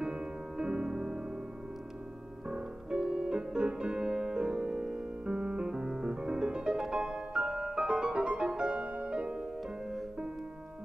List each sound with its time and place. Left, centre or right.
0.0 s music: centre
2.4 s music: right